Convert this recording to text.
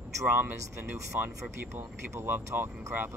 Drama is the new fun for people. People love talking crap.